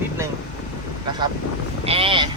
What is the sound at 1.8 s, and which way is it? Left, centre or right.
Speech, centre.